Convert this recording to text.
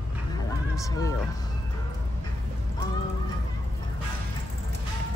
Bahala na sa'yo.